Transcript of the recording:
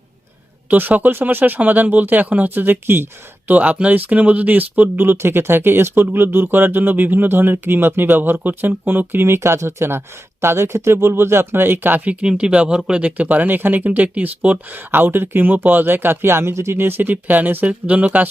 তো সকল সমস্যার সমাধান বলতে এখন হচ্ছে যে কি, তো আপনার স্কিনের মধ্যে যদি স্পটগুলো থেকে থাকে, স্পটগুলো দূর করার জন্য বিভিন্ন ধরনের ক্রিম আপনি ব্যবহার করছেন, কোনো ক্রিমই কাজ হচ্ছে না, তাদের ক্ষেত্রে বলবো যে আপনারা এই কাফি ক্রিমটি ব্যবহার করে দেখতে পারেন। এখানে কিন্তু একটি স্পট আউটের ক্রিমও পাওয়া যায় কাফি। আমি যেটি নিয়েছি এটি ফেয়ারনেসের জন্য কাজ।